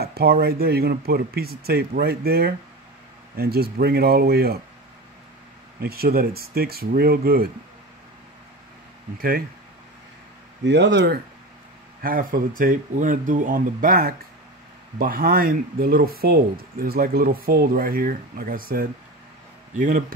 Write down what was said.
That part right there, you're going to put a piece of tape right there and just bring it all the way up. Make sure that it sticks real good. Okay. The other half of the tape we're going to do on the back behind the little fold. There's like a little fold right here, like I said. You're going to